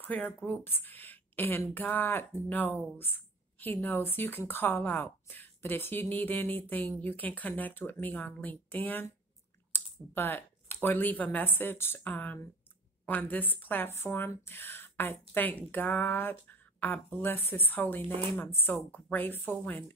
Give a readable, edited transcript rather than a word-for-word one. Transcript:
prayer groups. And God knows, He knows you can call out. But if you need anything, you can connect with me on LinkedIn, or leave a message on this platform. I thank God. I bless His holy name. I'm so grateful. And